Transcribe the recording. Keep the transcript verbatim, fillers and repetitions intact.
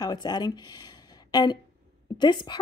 How it's adding. And this part.